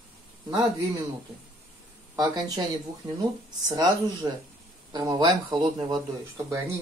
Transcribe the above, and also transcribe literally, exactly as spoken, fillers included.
На две минуты. По окончании двух минут сразу же промываем холодной водой, чтобы они